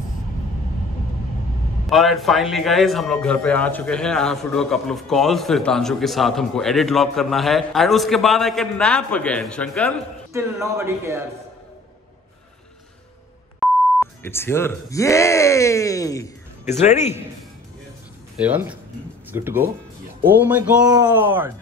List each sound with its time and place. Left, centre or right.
1.9 s a man's voice: centre
10.3 s speech: centre
13.6 s speech: centre
16.6 s speech: left
18.4 s a man's voice: centre